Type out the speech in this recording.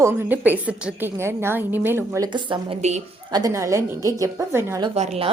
போங்கன்னு பேசிட்டு இருக்கீங்க. நான் இனிமேல் உங்களுக்கு சம்மந்தி, அதனால நீங்க எப்ப வேணாலும் வரலாம்.